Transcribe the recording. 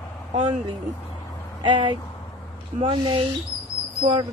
Only 8 money for.